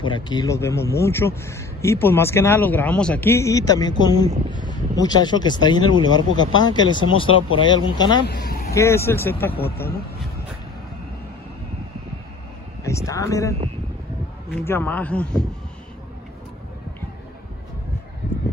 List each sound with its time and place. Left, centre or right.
0.0 s speech: centre
8.3 s vehicle: left
8.7 s speech: centre
12.8 s speech: centre